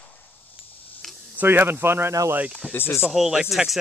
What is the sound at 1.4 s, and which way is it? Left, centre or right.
Speech, right.